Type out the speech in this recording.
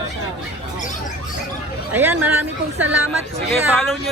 Ayan, marami pong salamat, kuya. Sige, follow nyo.